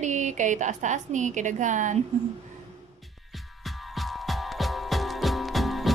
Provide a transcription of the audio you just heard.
Kay taas-taas ni, kay daghan.